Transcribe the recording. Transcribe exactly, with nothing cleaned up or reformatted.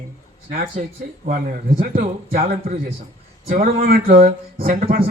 Snacks ఇచ్చి వాళ్ళ result చాలా ఇంప్రూవ్ చేసాం. చివరి మూమెంట్లో సెంట్ పర్సెంట్.